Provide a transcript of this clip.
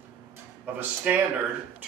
of a standard